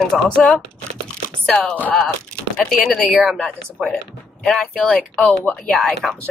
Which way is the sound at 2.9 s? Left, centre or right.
Centre.